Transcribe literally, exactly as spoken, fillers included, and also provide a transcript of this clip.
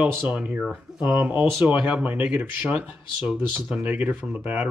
Else on here. Um, also, I have my negative shunt. So this is the negative from the battery.